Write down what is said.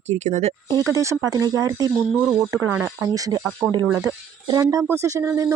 ഏകദേശം 15,300 വോട്ടുകളാണ് അനീഷിന്റെ അക്കൗണ്ടിലുള്ളത്. രണ്ടാം പൊസിഷനിൽ നിന്നും.